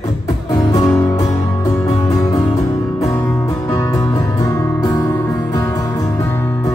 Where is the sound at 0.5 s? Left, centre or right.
Centre.